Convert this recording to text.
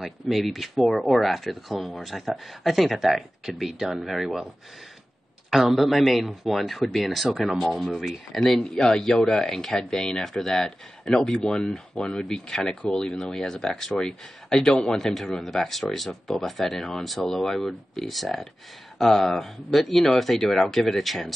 Like maybe before or after the Clone Wars. I think that that could be done very well. But my main one would be an Ahsoka and a Maul movie. And then Yoda and Cad Bane after that. And Obi-Wan one would be kind of cool, even though he has a backstory. I don't want them to ruin the backstories of Boba Fett and Han Solo. I would be sad. But, you know, if they do it, I'll give it a chance.